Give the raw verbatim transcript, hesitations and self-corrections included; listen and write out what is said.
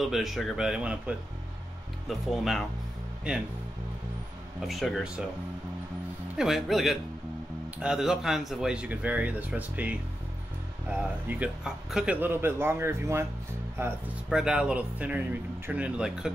Little bit of sugar, but I didn't want to put the full amount in of sugar. So anyway, really good. Uh, there's all kinds of ways you could vary this recipe. Uh, you could cook it a little bit longer if you want. Uh, spread it out a little thinner, and you can turn it into like cookies.